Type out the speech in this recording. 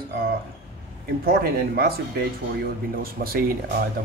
Important and massive date for your Windows machine. The